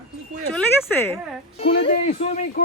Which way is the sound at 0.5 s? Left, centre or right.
Centre.